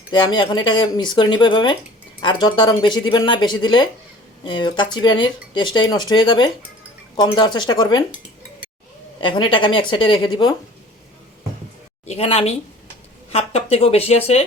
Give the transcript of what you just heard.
তাই আমি এখন এটাকে মিক্স করে নিব এভাবে। আর জর্দা রং বেশি দিবেন না, বেশি দিলে কাচ্চি বিরিয়ানির টেস্টটাই নষ্ট হয়ে যাবে, কম দেওয়ার চেষ্টা করবেন। এখন এটাকে আমি এক সাইডে রেখে দিব। এখানে আমি হাফ কাপ থেকেও বেশি আছে।